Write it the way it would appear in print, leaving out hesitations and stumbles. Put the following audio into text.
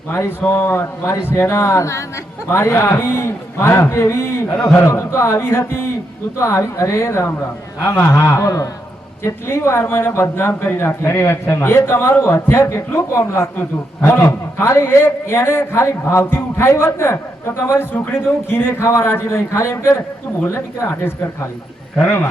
મારી સોન, મારી સેનાર, મારી આવી, મારી તેવી. ખરો, ખરો. તું તો આવી હતી, તું તો આવી. અરે રામ રામ. હા માં, હા. બોલો, કેટલી વારમાં એને બદનામ કરી નાખી. ખરી વાત છે માં. એ તમારું હથિયાર કેટલું કોમ લાગતું હતું. બોલો, ખાલી એક એને ખાલી ભાવથી ઉઠાવી હોત ને તો તમારી સુખડી તો હું ખીરે ખાવા રાજી નહીં. ખાલી એમ કે ને, તું બોલ ને દીકરા, આદેશ કર ખાલી. ખરો માં.